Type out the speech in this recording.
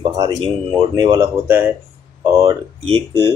बाहर यूं मोड़ने वाला होता है और एक।